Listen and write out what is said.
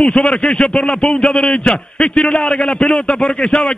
Puso Bergessio por la punta derecha. Estiró larga la pelota porque sabe.